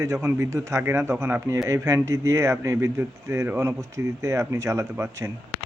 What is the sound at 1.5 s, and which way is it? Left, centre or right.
Speech, right.